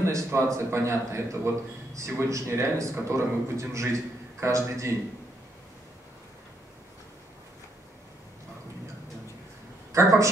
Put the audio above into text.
Ситуация понятна, это вот сегодняшняя реальность, в которой мы будем жить каждый день. Как вообще